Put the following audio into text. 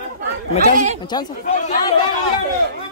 ¿Me chance? ¿Me chance?